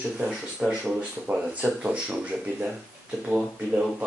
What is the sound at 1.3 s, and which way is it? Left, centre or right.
Speech, right.